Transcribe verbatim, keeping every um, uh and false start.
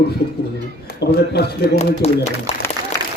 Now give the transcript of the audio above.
শোধ করে দেবো। আপনাদের কাজ ছেড়ে কোনোদিন চলে যাবে না।